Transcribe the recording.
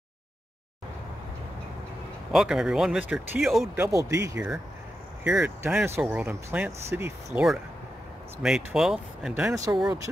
Welcome everyone, Mr. TODD here at Dinosaur World in Plant City, Florida. It's May 12th and Dinosaur World